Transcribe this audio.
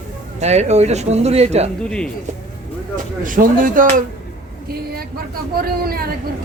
হ্যাঁ, ওইটা সুন্দরী, এটা সুন্দরী। সুন্দরী তো। কি একবার তো পরিমণি আর একবার।